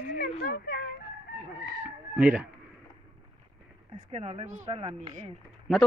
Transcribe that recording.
Mira. Es que no le gusta la miel. ¿No te